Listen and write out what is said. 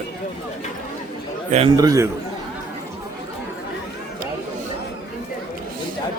Entry ചെയ്തു.